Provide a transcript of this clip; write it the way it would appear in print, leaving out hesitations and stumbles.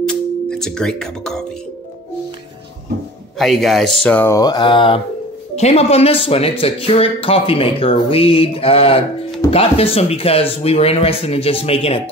That's a great cup of coffee. Hi, you guys. So, came up on this one. It's a Keurig coffee maker. We got this one because we were interested in just making a